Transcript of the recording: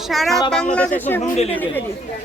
সারা বাংলাদেশে home delivery.